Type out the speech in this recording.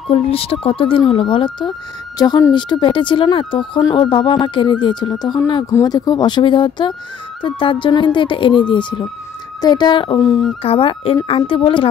কুলপিলিশটা কতদিন হলো বলো তো? যখন মিষ্টু পেটে ছিল না তখন ওর বাবা আমাকে এনে দিয়েছিল, তখন না ঘুমোতে খুব অসুবিধা হতো, তো তার জন্য কিন্তু এটা এনে দিয়েছিল। তো এটা কাবার আনতে বলেছিলাম।